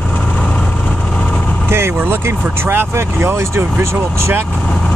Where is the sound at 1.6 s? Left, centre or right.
Right.